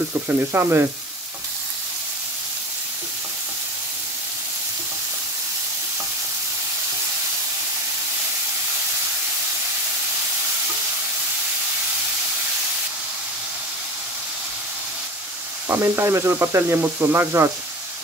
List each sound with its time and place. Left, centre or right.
0.3 s sizzle: right
15.7 s sizzle: right